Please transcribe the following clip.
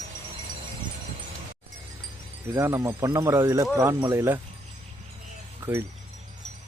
இதுதான் நம்ம பொன்னமராவதியில் பிரான்மலையில் கோயில்.